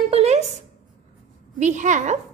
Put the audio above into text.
Example is, we have